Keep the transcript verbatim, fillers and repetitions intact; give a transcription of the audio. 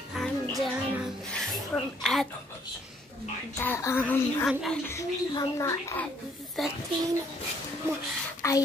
I'm done. I'm from at the um. I'm I'm not at the thing anymore. I.